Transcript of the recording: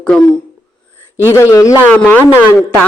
இதையெல்லாமா நான்